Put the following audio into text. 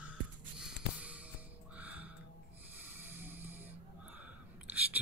It's